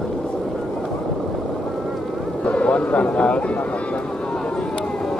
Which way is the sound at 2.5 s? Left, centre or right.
Left.